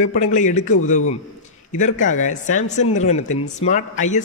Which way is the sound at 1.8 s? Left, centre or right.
Centre.